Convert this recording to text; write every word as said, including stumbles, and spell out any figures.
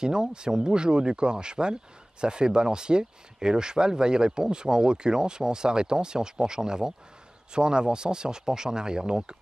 Sinon, si on bouge le haut du corps à cheval, ça fait balancier et le cheval va y répondre soit en reculant, soit en s'arrêtant si on se penche en avant, soit en avançant si on se penche en arrière. Donc